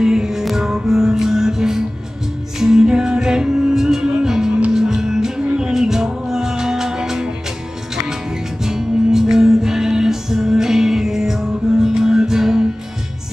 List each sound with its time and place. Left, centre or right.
0.0 s music: centre
5.4 s music: right
5.7 s music: centre